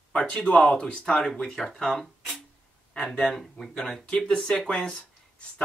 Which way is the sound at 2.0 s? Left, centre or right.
Centre.